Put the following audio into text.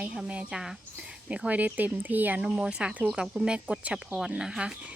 ค่ะแม่จ๋าไม่ค่อยได้เต็มที่อนุโมสาธุกับคุณแม่กฎชพรนะคะ